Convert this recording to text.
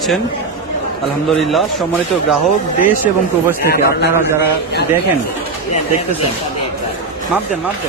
আলহামদুলিল্লাহ। সম্মানিত গ্রাহক, দেশ এবং প্রবাস থেকে আপনারা যারা দেখেন, দেখতেছেন, মাপ দেন, মাপ দেন।